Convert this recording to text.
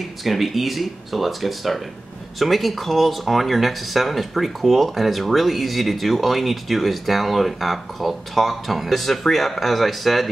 It's going to be easy, so let's get started. So making calls on your Nexus 7 is pretty cool and it's really easy to do. All you need to do is download an app called TalkTone. This is a free app, as I said.